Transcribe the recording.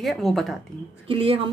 है वो बताती हूँ। इसके लिए हम।